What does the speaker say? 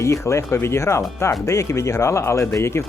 Їх легко відіграла. Так, деякі відіграла, але деякі.